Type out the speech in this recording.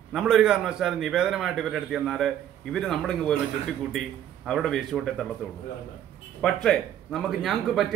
നമ്മളൊരു കാരണവശാലും നിവേദനമായിട്ട് ഇവരുടെ അടുത്ത് ചെന്നാൽ ഇവർ നമ്മളിങ്ങ് പോലും ചുട്ടിക്കൂട്ടി അവരുടെ വേശ്യോട്ടെ തള്ളത്തുള്ളൂ. പക്ഷേ ഞങ്ങൾക്ക് പറ്റിയ.